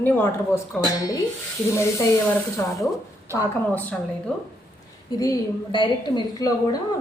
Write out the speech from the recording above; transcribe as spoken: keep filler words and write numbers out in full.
Water పోసుకోవాలండి. ఇది melt అయ్యే వరకు చాలు, పాకం అవసరం లేదు. ఇది డైరెక్ట్ మిల్క్లో కూడా.